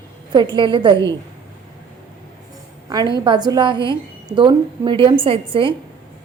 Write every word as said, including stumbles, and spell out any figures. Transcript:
फेटलेले दही आणि बाजूला आहे दोन मीडियम साईजचे.